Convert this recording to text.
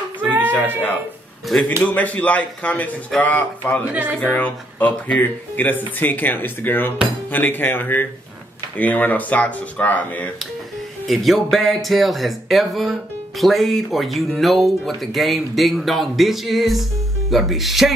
So we can shout you out. But if you're new, make sure you like, comment, subscribe, follow the Instagram up here. Get us to 10K on Instagram, 100K on here. If you ain't wearing no socks, subscribe, man. If your bag tail has ever played or you know what the game Ding Dong Ditch is, you gotta be ashamed.